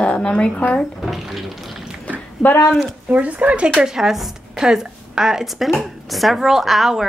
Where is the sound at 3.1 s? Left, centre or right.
Right.